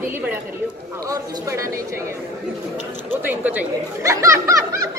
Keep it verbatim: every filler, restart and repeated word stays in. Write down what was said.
दिल ही बड़ा करियो। और कुछ बड़ा नहीं चाहिए। वो तो इनको चाहिए।